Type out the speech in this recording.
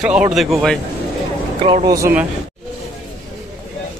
Crowd देखो भाई, crowd awesome है।